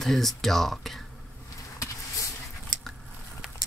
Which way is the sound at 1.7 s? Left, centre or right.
Left.